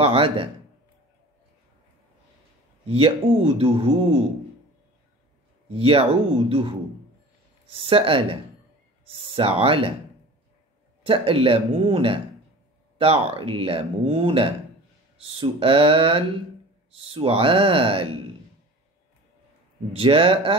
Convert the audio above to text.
ওয়াআদা, ইয়াউদুহু ইয়াউদুহু, সাআলা সাআলা, তা'লামুনা তা'লামুনা, সুআল সুআল, জাআ।